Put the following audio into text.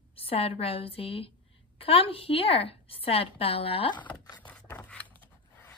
Said Rosie. Come here, said Bella.